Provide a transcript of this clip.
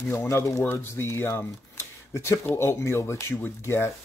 In other words, the typical oatmeal that you would get.